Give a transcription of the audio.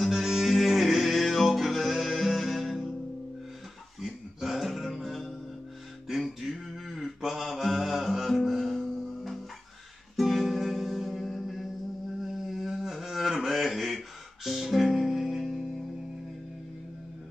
Ve och väl. Din värme, din djupa värme ger mig själ.